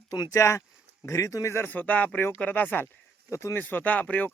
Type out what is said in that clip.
तुमच्या घरी तुम्ही जर स्वतः प्रयोग करत असाल तर तुम्ही स्वतः प्रयोग.